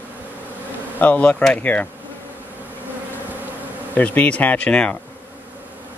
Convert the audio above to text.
Oh, look right here. There's bees hatching out.